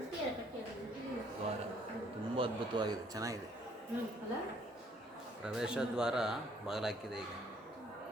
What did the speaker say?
ದ್ವಾರ ತುಂಬ ಅದ್ಭುತವಾಗಿದೆ, ಚೆನ್ನಾಗಿದೆ. ಪ್ರವೇಶ ದ್ವಾರ ಬಾಗಿಲಾಕಿದೆ ಈಗ.